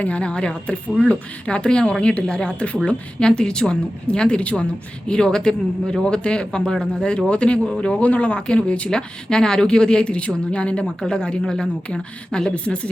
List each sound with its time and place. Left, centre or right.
0.0 s speech: left
8.9 s speech: centre